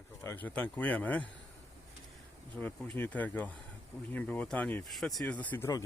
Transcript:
Także tankujemy, żeby później było taniej. W Szwecji jest dosyć drogie.